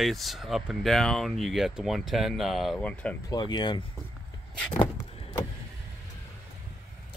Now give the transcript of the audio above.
Lights up and down. You get the 110 plug-in.